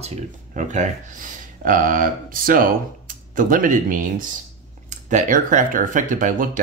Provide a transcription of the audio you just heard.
Altitude, okay? So the limited means that aircraft are affected by lookdown.